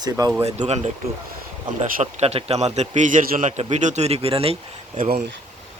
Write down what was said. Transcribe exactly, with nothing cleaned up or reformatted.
বাবু ভাইয়ের দোকানটা একটু আমরা শর্টকাট একটা আমাদের পেজের জন্য একটা ভিডিও তৈরি করে নেই এবং।